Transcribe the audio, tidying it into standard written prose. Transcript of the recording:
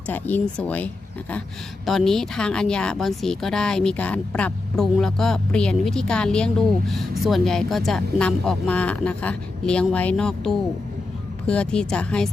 จะยิ่งสวยนะคะ ตอนนี้ทางอัญญาบอนสีก็ได้มีการปรับปรุงแล้วก็เปลี่ยนวิธีการเลี้ยงดู ส่วนใหญ่ก็จะนำออกมานะคะ เลี้ยงไว้นอกตู้ เพื่อที่จะให้